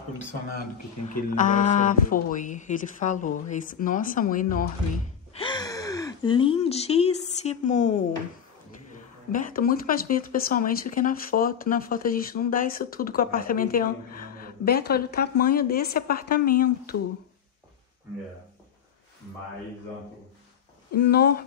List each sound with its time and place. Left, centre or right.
1.0 s speech: left
5.4 s speech: centre
9.3 s speech: left
20.9 s speech: left